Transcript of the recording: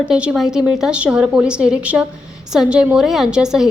घटनेची माहिती मिळताच शहर पोलीस निरीक्षक संजय मोरे यांच्यासहित.